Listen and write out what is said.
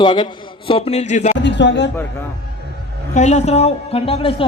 स्वागत. स्वप्नीलजी. हार्दिक स्वागत. कैलासराव खंडागळे सर.